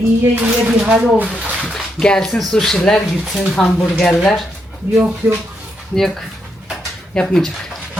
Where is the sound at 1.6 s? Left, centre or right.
Centre.